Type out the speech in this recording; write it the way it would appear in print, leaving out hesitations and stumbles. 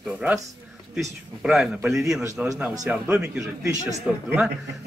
Раз, 1000, ну правильно, балерина же должна у себя в домике жить, 1102.